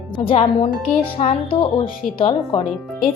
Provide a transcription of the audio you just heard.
যা মনকে শান্ত ও শীতল করে।